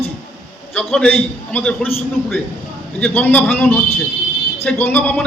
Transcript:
যখন এই আমাদের হরিশ্চন্দ্রপুরে এই যে গঙ্গা ভাঙন হচ্ছে, সেই গঙ্গা ভাঙন।